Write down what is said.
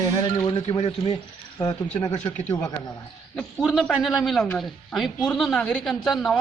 येणाऱ्या निवडणुकीमध्ये तुम्ही तुमचे नगरसेवक किती उभा करणार आहात? नाही, पूर्ण पॅनल आम्ही लावणार आहे. आम्ही पूर्ण नागरिकांचा नवा.